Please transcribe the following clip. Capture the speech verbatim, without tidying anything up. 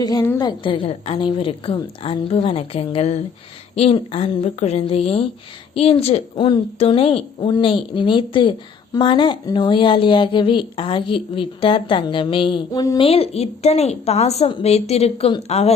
முருகன் பக்தர்கள் அனைவருக்கும் அன்பு வணக்கங்கள். என் அன்பு குழந்தையே, இன்று உன் துணை உன்னை நினைத்து மன நோயாளியாகவே ஆகி விட்டார் தங்கமே. உன்மேல் இத்தனை பாசம் வைத்திருக்கும் அவர்.